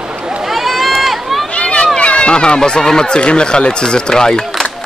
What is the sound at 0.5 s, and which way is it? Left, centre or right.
Run, centre.